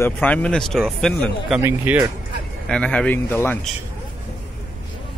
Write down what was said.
The Prime Minister of Finland coming here and having the lunch.